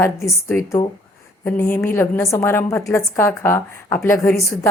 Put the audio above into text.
दिसतोय तो. तर नेहमी लग्न समारंभातलाच का खा, आपल्या घरीसुद्धा.